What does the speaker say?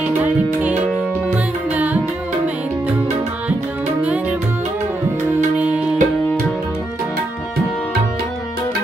હરખે મંગાવ્યો મેં તો માનો ગરબો રે.